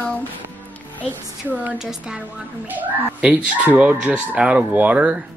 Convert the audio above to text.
H2O just out of water. H2O just out of water?